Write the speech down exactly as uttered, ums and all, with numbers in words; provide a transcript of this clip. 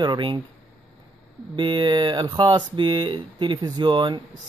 Mirroring الخاص بتلفزيون.